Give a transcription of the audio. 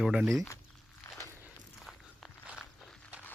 చూడండి ఇది.